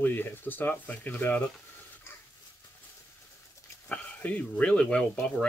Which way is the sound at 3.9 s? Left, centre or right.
Left.